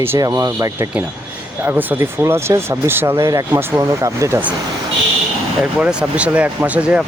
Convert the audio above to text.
আমার বাইকটা কেনা। কাগজপাতি ফুল আছে, 26 সালের এক মাস পর্যন্ত আপডেট আছে। এরপরে 26 সালের এক মাসে যে।